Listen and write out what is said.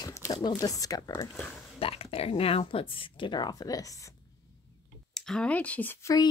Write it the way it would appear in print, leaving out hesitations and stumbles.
that we'll discover back there. Now let's get her off of this. All right, she's free.